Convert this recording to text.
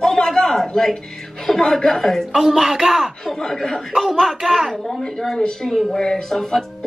Oh my God, like, oh my God. Oh my God. Oh my God. Oh my God. There was a moment during the stream where some fucking